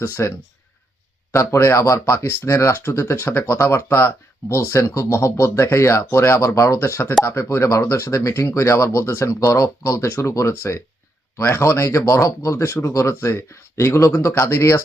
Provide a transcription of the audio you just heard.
করতেছেন, তারপরে আবার পাকিস্তানের রাষ্ট্রদূতের সাথে কথাবার্তা বলছেন খুব মহব্বত দেখাইয়া, পরে আবার ভারতের সাথে চাপে পড়ে ভারতের সাথে মিটিং করে আবার বলতেছেন বরফ গলতে শুরু করেছে। তো এখন এই যে বরফ গলতে শুরু করেছে, এইগুলো কিন্তু কাদের।